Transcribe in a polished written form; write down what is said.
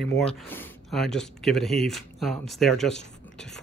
Anymore, I just give it a heave. It's there just